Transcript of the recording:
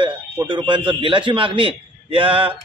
कोटी रुपयांचं बिलाची मागणी या.